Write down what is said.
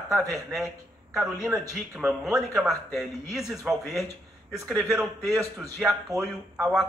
Werneck, Carolina Dieckmann, Mônica Martelli e Isis Valverde escreveram textos de apoio ao